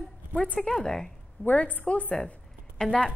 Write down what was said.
We're together. We're exclusive. And that